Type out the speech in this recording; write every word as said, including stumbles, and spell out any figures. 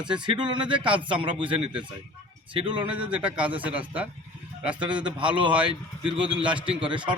আছে, শিডিউল অনুযায়ী কাজ আমরা বুঝে নিতে চাই। শিডিউল অনুযায়ী যেটা কাজ আছে, রাস্তা রাস্তাটা যাতে ভালো হয়, দীর্ঘদিন লাস্টিং করে। সরকার।